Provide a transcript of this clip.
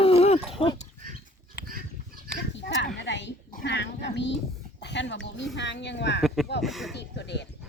จักขี้ข้านอะไรหางก็มีท่านว่าบ่มีหางยังว่าเว่าไปทั่วทีบทั่วเดน